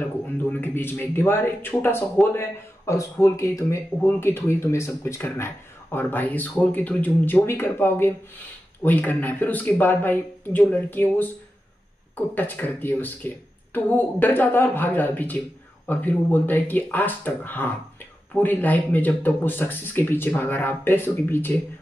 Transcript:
रखो, उन दोनों के बीच में एक दीवार, एक छोटा सा होल है और उस होल के थ्रू ही तुम्हें सब कुछ करना है। और भाई इस होल के थ्रू तुम जो भी कर पाओगे वही करना है। फिर उसके बाद भाई जो लड़की है वो उसको टच करती है उसके, तो वो डर जाता है और भाग जाता है पीछे। और फिर वो बोलता है कि आज तक, हाँ पूरी लाइफ में जब तक वो सक्सेस के पीछे भागा रहा, पैसों के पीछे।